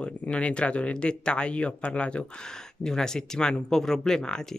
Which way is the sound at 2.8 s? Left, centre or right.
Centre.